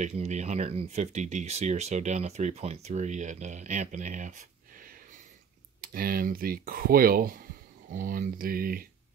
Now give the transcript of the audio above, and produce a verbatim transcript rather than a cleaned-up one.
Taking the hundred fifty D C or so down to three point three at uh, amp and a half. And the coil on the